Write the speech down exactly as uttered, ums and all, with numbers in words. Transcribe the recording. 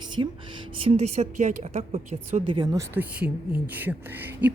сім сімдесят п'ять, а так по п'ятсот дев'яносто сім інші. І